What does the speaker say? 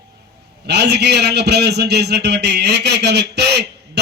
రాజకీయ రంగ ప్రవేశం చేసినటువంటి ఏకైక వ్యక్తి.